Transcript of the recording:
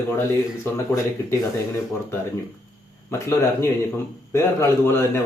സ്വർണ്ണക്കോടാലി കിട്ടിയ കഥ എങ്ങനെ പുറത്തറിഞ്ഞു. മറ്റുള്ളവർ അറിഞ്ഞു കഴിഞ്ഞപ്പം വേറൊരാൾ ഇതുപോലെ തന്നെ.